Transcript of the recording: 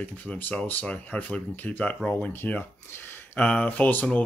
For themselves, so hopefully we can keep that rolling here. Follow us on all